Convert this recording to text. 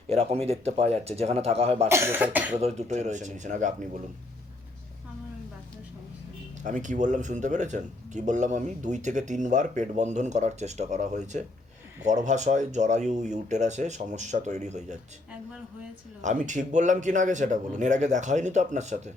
এরকমই দেখতে পাওয়া যাচ্ছে, যেখানে থাকা হয় বাস্তুদোষ আর পিতৃদোষ দুটোই রয়েছে। আগে আপনি বলুন। আমার ওই বাচ্চার সমস্যা নেই। আমি কি বললাম শুনতে পেরেছেন? কি বললাম আমি? 2 থেকে 3 বার পেট বন্ধন করার চেষ্টা করা হয়েছে, গর্ভাশয়, জরায়ু, ইউটেরাসে সমস্যা তৈরি হয়ে যাচ্ছে। একবার হয়েছিল। আমি ঠিক বললাম কি না আগে সেটা বলুন। এর আগে দেখা হয়নি তো আপনার সাথে?